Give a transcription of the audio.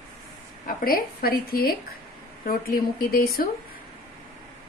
આપણે ફરીથી એક રોટલી મૂકી દઈશું.